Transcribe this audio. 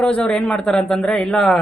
Rose ಅವ್ರು ಏನು ಮಾಡ್ತಾರೆ ಅಂತಂದರೆ, ಇಲ್ಲ.